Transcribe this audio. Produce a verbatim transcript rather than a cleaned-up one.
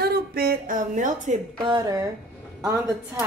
A little bit of melted butter on the top.